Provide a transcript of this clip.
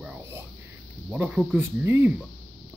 Well, what a hooker's name?